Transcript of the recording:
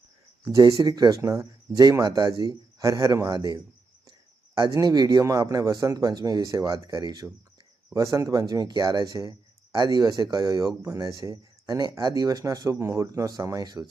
જય શ્રી કૃષ્ણ, જય માતાજી, હર હર મહાદેવ. આજની વિડીયોમાં આપણે વસંત પંચમી વિશે વાત કરીશું. વસંત પંચમી ક્યારે છે, આ દિવસે કયો યોગ બને છે અને આ દિવસના શુભ મુહૂર્તનો સમય શું છે.